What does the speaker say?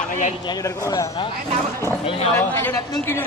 Chạy vô địch của tôi rồi đó. Chạy vô địch, đứng kia.